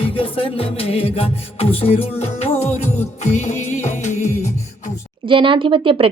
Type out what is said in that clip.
വികസനമേകാൻ ഉസിരുള്ളൊരുത്തി. ജനാധിപത്യ.